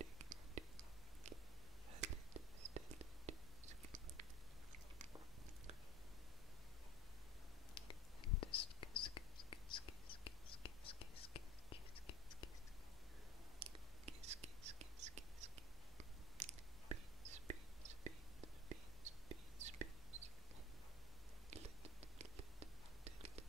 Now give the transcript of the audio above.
Beats, beats, beats, beats, beats, beats.